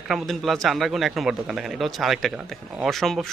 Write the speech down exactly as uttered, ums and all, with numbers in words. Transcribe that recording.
Ekramuddin plaza underground এক নম্বর দোকান। দেখেন এটা হচ্ছে আরেকটা কালার, দেখেন অসম্ভব।